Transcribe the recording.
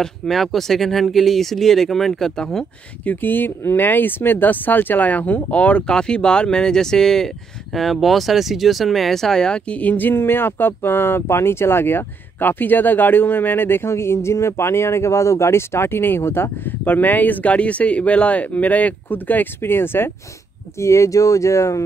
मैं आपको second hand के लिए इसलिए रिकमेंड करता हूँ क्योंकि मैं इसमें 10 साल चलाया हूँ और काफ़ी बार मैंने जैसे बहुत सारे सिचुएशन में ऐसा आया कि इंजन में आपका पानी चला गया। काफ़ी ज़्यादा गाड़ियों में मैंने देखा कि इंजन में पानी आने के बाद वो गाड़ी स्टार्ट ही नहीं होता। पर मैं इस गाड़ी से वाला मेरा एक खुद का एक्सपीरियंस है कि ये जो